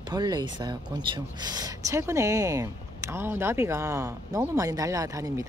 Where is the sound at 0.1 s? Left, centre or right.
Centre.